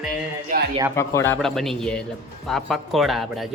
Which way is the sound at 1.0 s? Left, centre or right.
Centre.